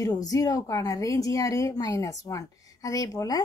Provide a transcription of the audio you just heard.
ஜீரோவுக்கான range யார்? -1. அதே போல்.